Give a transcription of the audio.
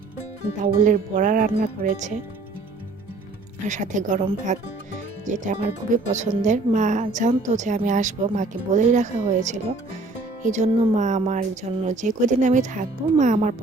ডাউলের বড়া রান্না করেছে আর সাথে গরম ভাত, যেটা আমার খুবই পছন্দের। মা জানতো যে আমি আসবো, মাকে বলেই রাখা হয়েছিল। এই জন্য মা আমার জন্য যে কদিন আমি থাকবো মা আমার।